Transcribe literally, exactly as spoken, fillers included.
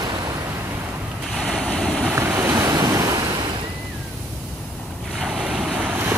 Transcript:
(no speech)